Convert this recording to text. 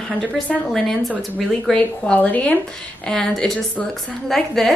100% linen, so it's really great quality, and it just looks like this.